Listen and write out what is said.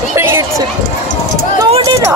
Going in.